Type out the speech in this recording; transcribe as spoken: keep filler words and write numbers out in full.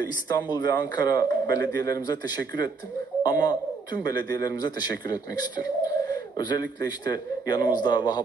İstanbul ve Ankara belediyelerimize teşekkür ettim ama tüm belediyelerimize teşekkür etmek istiyorum. Özellikle işte yanımızda Vahap